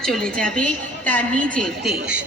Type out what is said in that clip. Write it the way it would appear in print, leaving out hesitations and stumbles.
চলে যাবে তার নিজের দেশ।